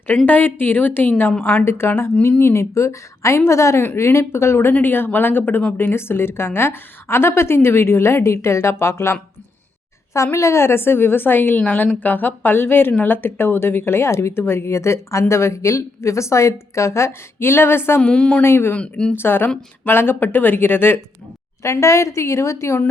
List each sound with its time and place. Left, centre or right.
0.3 s a woman's voice: left
10.3 s speech: left
18.0 s a woman's voice: centre
18.4 s speech: left
18.7 s a woman's voice: centre
19.1 s speech: left
21.6 s a woman's voice: left